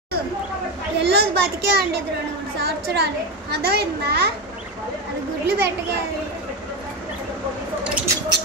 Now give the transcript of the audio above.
ఎల్లోది బతికే ఉండేది 2-3 సంవత్సరాలు. అర్థమైందా? అది గుడ్లు పెట్టకే.